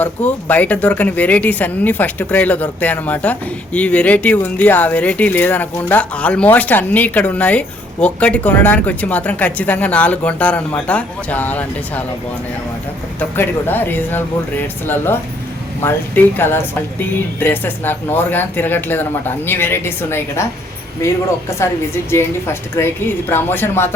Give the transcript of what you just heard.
వరకు బయట దొరకని వెరైటీస్ అన్నీ ఫస్ట్ క్రైలో దొరుకుతాయి అన్నమాట. ఈ వెరైటీ ఉంది, ఆ వెరైటీ లేదనకుండా ఆల్మోస్ట్ అన్నీ ఇక్కడ ఉన్నాయి. ఒక్కటి కొనడానికి వచ్చి మాత్రం ఖచ్చితంగా నాలుగు కొంటారనమాట. చాలా అంటే చాలా బాగున్నాయి అనమాట. ప్రతి ఒక్కటి కూడా reasonable రేట్స్లలో multi colours, multi dresses. నాకు నోరు కానీ తిరగట్లేదు అనమాట. అన్ని వెరైటీస్ ఉన్నాయి ఇక్కడ. మీరు కూడా ఒక్కసారి విజిట్ చేయండి ఫస్ట్ క్రైకి. ఇది ప్రమోషన్ మాత్రం.